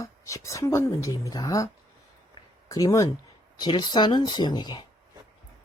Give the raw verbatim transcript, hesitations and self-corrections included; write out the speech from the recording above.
십삼 번 문제입니다. 그림은 질산은 수용액에.